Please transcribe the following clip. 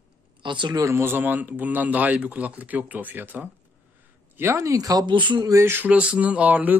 Hatırlıyorum, o zaman bundan daha iyi bir kulaklık yoktu o fiyata. Yani kablosu ve şurasının ağırlığı.